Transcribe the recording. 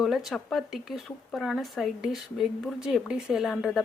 சப்பாத்திக்கு சூப்பரான side dish egg bhurji எப்படி செய்யலான்றதை.